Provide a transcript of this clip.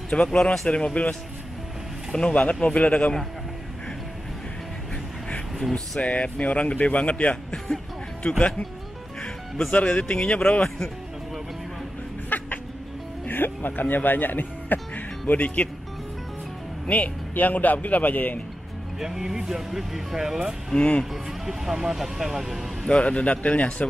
Coba keluar Mas dari mobil Mas. Penuh banget mobil ada kamu. Buset, nih orang gede banget ya. Tuh kan. Besar jadi tingginya berapa Mas? 185. Makannya banyak nih. Body kit. Nih yang udah upgrade apa aja yang ini? Yang ini di upgrade di velg, body kit sama ducktail aja. Ada ducktailnya.